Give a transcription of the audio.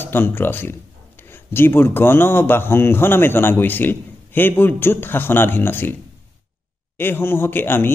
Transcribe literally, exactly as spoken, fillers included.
ৰাজতন্ত্ৰ আছিল। যিবোৰ গণ বা সংঘ নামে জনা গৈছিল, সেইবোৰ জোট শাসনাধীন আছিল। এইসমূহকে আমি।